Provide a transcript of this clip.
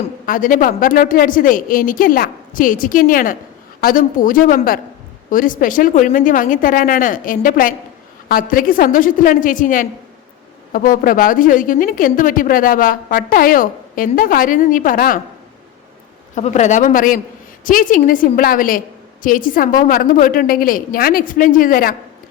അതിന് bumper lottery അടിച്ചതേ എനിക്കല്ല, ചേച്ചിക്ക് തന്നെയാണ്. അതും പൂജ ബമ്പർ. ഒരു സ്പെഷ്യൽ കുഴിമന്തി വാങ്ങിത്തരാനാണ് എന്റെ പ്ലാൻ. അത്രയ്ക്ക് സന്തോഷത്തിലാണ് ചേച്ചി ഞാൻ. അപ്പോൾ പ്രഭാവതി ചോദിക്കും, നിനക്ക് എന്ത് പറ്റി പ്രതാപ, വട്ടായോ? എന്താ കാര്യമെന്ന് നീ പറ. അപ്പോൾ പ്രതാപൻ പറയും, ചേച്ചി ഇങ്ങനെ സിമ്പിളാവല്ലേ, ചേച്ചി സംഭവം മറന്നു പോയിട്ടുണ്ടെങ്കിലേ ഞാൻ എക്സ്പ്ലെയിൻ ചെയ്തു തരാം.